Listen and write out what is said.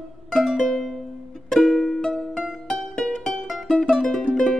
(no speech)